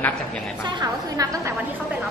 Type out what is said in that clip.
นับจากยังไงบ้าง ใช่ค่ะก็คือนับตั้งแต่วันที่เข้าไปรับ